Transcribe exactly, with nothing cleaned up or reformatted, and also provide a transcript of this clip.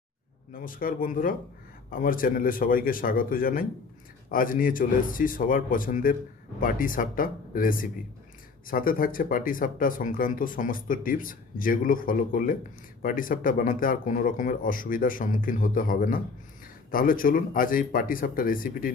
নমস্কার বন্ধুরা, আমার চ্যানেলে সবাইকে স্বাগত জানাই। আজ নিয়ে চলে এসেছি সবার পছন্দের পাটি সাপটা রেসিপি। সাথে থাকছে পাটি সাপটা সংক্রান্ত সমস্ত টিপস, যেগুলো ফলো করলে পাটি সাপটা বানাতে আর কোনো রকমের অসুবিধার সম্মুখীন হতে হবে না। তাহলে চলুন আজ এই পাটি সাপটা রেসিপিটি।